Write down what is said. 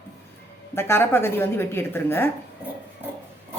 இந்த கரைப்பகுதி வந்து வெட்டி எடுத்துருங்க.